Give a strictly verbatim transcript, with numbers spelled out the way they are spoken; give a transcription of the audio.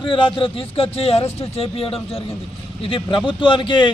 రాత్రి తీసుకొచ్చి అరెస్టు చేపియడం జరిగింది. ఇది ప్రభుత్వానికి.